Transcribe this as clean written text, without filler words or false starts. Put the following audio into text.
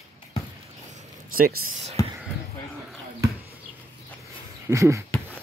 Six.